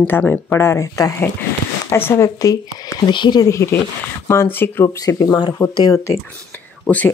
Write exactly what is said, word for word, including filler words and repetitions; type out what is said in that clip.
चिंता में पड़ा रहता है। ऐसा व्यक्ति धीरे धीरे मानसिक रूप से बीमार होते होते उसे।